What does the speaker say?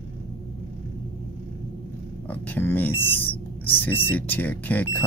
Okay, Miss CCT, okay.